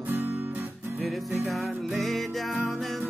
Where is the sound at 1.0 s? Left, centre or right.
Centre.